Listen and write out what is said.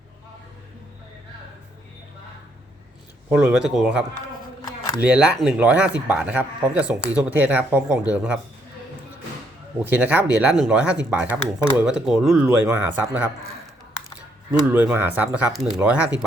พ่อรวยวัดตะโกนะครับ เหรียญละ 150 บาทนะครับ พร้อมจะส่งฟรีทั่วประเทศนะครับ พร้อมกล่องเดิมนะครับ โอเคนะครับ เหรียญละ 150 บาทครับ หลวงพ่อรวยวัดตะโกรุ่นรวยมหาทรัพย์นะครับ รุ่นรวยมหาทรัพย์นะครับ150